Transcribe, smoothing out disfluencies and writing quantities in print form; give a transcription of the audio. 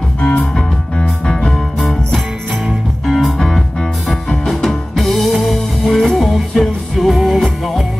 No, we won't tell the soul we're gonna.